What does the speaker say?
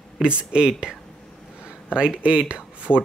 It is 8. Write 8 4.